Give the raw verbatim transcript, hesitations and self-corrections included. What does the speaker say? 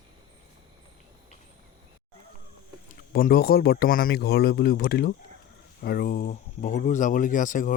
বন্ধুসকল, বৰ্তমান আমি ঘৰলৈ বুলি উভতিলোঁ আৰু বহুদূৰ যাবলগীয়া আছে ঘৰ।